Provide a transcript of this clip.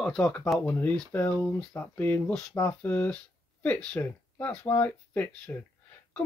I'll talk about one of these films, that being Russ Mathers' Fiction. That's right, Fiction.